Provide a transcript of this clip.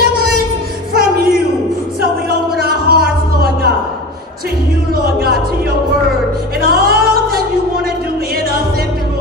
Deliverance from you. So we open our hearts, Lord God, to you, Lord God, to your word, and all that you want to do in us and through.